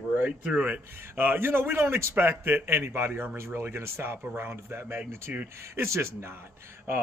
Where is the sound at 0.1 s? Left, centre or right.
Right.